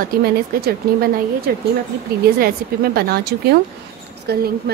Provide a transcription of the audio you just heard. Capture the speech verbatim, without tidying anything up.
साथ ही मैंने इसका चटनी बनाई है। चटनी मैं अपनी प्रीवियस रेसिपी में बना चुकी हूँ, उसका लिंक मैं।